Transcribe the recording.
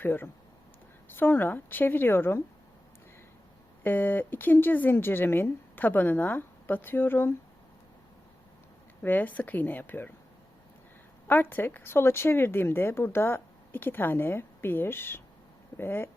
Yapıyorum. Sonra çeviriyorum. İkinci zincirimin tabanına batıyorum ve sık iğne yapıyorum. Artık sola çevirdiğimde burada iki tane, bir ve